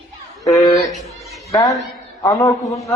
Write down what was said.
Ben anaokulunda.